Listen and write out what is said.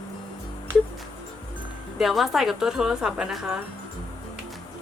เดี๋ยวมาใส่กับตัวโทรศัพท์กันนะคะ